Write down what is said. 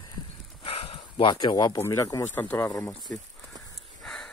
Buah, qué guapo. Mira cómo están todas las ramas, tío.